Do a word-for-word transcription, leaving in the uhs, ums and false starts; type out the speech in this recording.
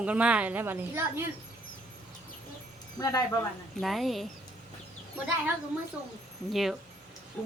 กันมาแล้วบัดนี้ รอดเนี่ย เมื่อได้ประมาณนั้น ได้ บ่ได้เฮาก็เมื่อส่ง เยอะ